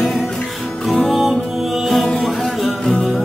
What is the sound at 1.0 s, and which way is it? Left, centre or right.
Music, centre.